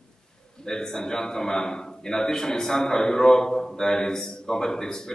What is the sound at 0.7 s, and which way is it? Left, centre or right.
A man's voice, centre.